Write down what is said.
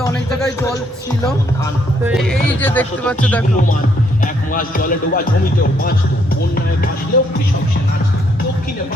অনেক জায়গায় জল ছিল। তো এই যে দেখতে পাচ্ছ, দেখো। এক মাস জলে ডোবা জমিতেও বাঁচত, বন্যায় ভাসলেও কৃষক সে নাচত। দক্ষিণে।